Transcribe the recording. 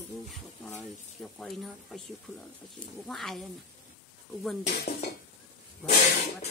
सोचण कसी खुल कसी आएन। उबन्दी।